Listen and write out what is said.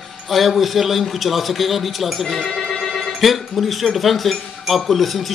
आया वो इस एयरलाइन को चला सकेगा, नहीं चला सकेगा। फिर ministry of defence से आपको लाइसेंस।